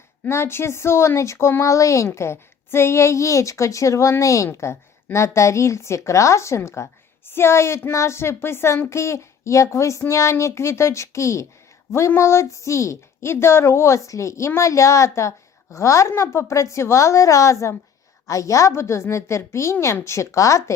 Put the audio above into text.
Наче сонечко маленьке, це яєчко червоненьке. На тарільці крашенка сяють наші писанки, як весняні квіточки. Ви молодці, і дорослі, і малята, гарно попрацювали разом. А я буду з нетерпінням чекати.